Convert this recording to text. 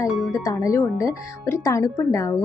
ആയതുകൊണ്ട് തണലുമുണ്ട്, ഒരു തണുപ്പുണ്ടാവും.